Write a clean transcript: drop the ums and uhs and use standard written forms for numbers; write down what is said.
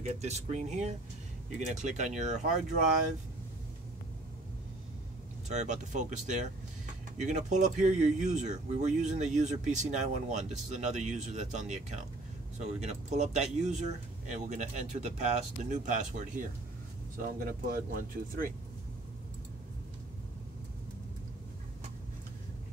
Get this screen here. You're going to click on your hard drive. Sorry about the focus there. You're going to pull up here your user. We were using the user PC911. This is another user that's on the account. So we're going to pull up that user and we're going to enter the new password here. So I'm going to put 123.